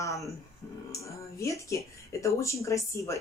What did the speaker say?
ветки. Это очень красиво.